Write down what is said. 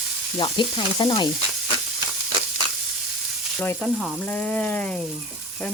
เหยาะพริกไทยซะหน่อย โรยต้นหอมเลย เพิ่ม